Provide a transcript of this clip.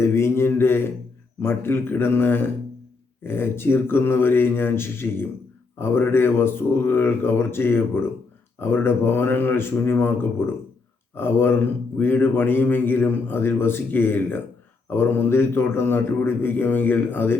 വീഞ്ഞിന്റെ മട്ടിൽ കിടന്ന് ചീർക്കുന്നവരെയും ഞാൻ ശിക്ഷിക്കും. അവരുടെ വസ്തുവകകൾ കവർച്ച ചെയ്യപ്പെടും. അവരുടെ ഭവനങ്ങൾ ശൂന്യമാക്കപ്പെടും. അവർ വീട് പണിയുമെങ്കിലും അതിൽ വസിക്കുകയില്ല. അവർ മുന്തിരിത്തോട്ടം നട്ടുപിടിപ്പിക്കുമെങ്കിൽ അതിൽ.